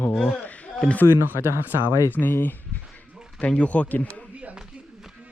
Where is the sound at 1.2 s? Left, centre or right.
Right.